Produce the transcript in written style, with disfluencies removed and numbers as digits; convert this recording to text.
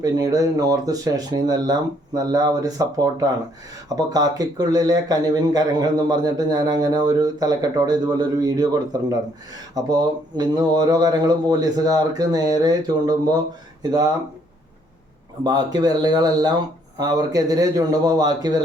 പിന്നീട് നോർത്ത് സ്റ്റേഷനിൽ നിന്നെല്ലാം നല്ല ഒരു സപ്പോർട്ടാണ്. അപ്പോൾ കാക്കിക്കുള്ളിലെ കനിവിൻ കരങ്ങൾ എന്നും പറഞ്ഞിട്ട് ഞാൻ അങ്ങനെ ഒരു തലക്കെട്ടോടെ ഇതുപോലൊരു വീഡിയോ കൊടുത്തിട്ടുണ്ടായിരുന്നു. അപ്പോൾ ഇന്ന് ഓരോ കരങ്ങളും പോലീസുകാർക്ക് നേരെ ചൂണ്ടുമ്പോൾ ഇതാ ബാക്കി വിരലുകളെല്ലാം അവർക്കെതിരെ ചൂണ്ടുമ്പോൾ ബാക്കി.